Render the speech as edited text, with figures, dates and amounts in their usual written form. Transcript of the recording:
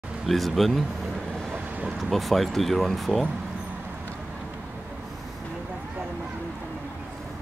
Lisbon, October 5, 2014.